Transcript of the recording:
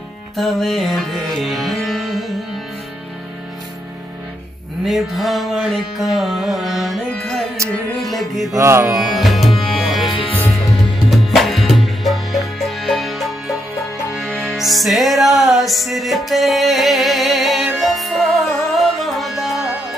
تاں ویندے ہن، نبھاوݨ کاݨ گھر لڳدے۔ واہ، واہ۔ سہرا سر تے وفاواں دا،